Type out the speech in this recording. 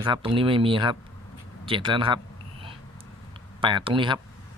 ครับ ตรงนี้ไม่มีครับ7แล้วนะครับ8ตรงนี้ครับ